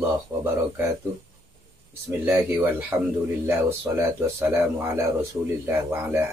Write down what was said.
Wabarakatuh. Bismillahi walhamdulillah wassalatu wassalamu ala Rasulillah wa ala.